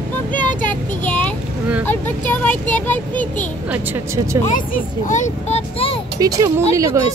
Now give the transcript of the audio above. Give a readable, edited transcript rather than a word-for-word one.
भी हो जाती है। हाँ। और बच्चों वाली टेबल भी थी। अच्छा, चलो। ऐसी और पता पीछे मुंह नहीं लगाओ।